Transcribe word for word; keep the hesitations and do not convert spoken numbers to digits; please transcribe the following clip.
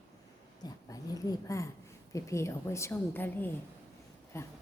จ้ะป้ายายลีพาพี่ๆออกไปชมทะเล ค่ะ